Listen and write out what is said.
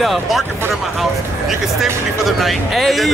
Park in front of my house. You can stay with me for the night. Hey.